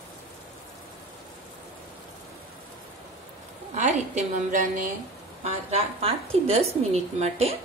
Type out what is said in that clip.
આ રીતે મમરાને 5થી 10 મિનિટ માટે.